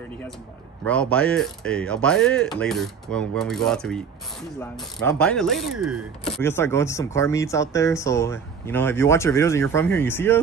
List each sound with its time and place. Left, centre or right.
0.8 s speech: centre